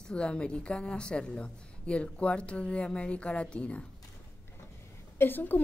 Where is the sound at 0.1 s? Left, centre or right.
Centre.